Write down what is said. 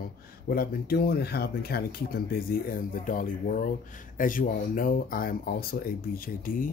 What I've been doing and how I've been kind of keeping busy in the dolly world. As you all know, I am also a BJD.